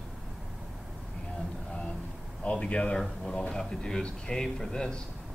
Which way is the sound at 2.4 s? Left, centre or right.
Left.